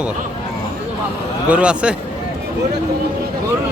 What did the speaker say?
গরু আছে?